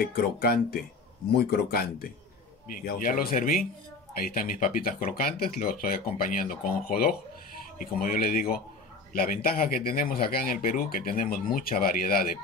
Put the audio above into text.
Crocante, muy crocante. Bien, ya lo serví. Ahí están mis papitas crocantes. Lo estoy acompañando con un hot dog. Y como yo les digo, la ventaja que tenemos acá en el Perú, que tenemos mucha variedad de